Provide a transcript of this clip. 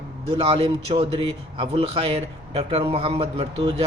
Abdul Alim Chowdhury, Abul Khayer, doctor Mohammad Murtaza.